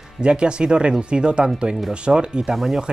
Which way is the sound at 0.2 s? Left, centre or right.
Right.